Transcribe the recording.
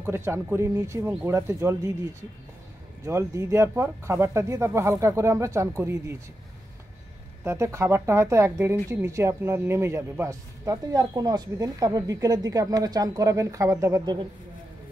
করে চান করিয়ে নিয়েছি এবং গোড়াতে জল দিয়ে দিয়েছি। জল দিয়ে দেওয়ার পর খাবারটা দিয়ে তারপর হালকা করে আমরা চান করিয়ে দিয়েছি। তাতে খাবারটা হয়তো 1-1.5 ইঞ্চি নিচে আপনার নেমে যাবে, বাস, তাতেই আর কোনো অসুবিধা নেই। তারপর বিকেলের দিকে আপনারা চান করাবেন, খাবার দাবার দেবেন।